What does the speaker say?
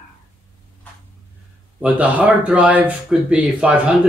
Well, the hard drive could be 500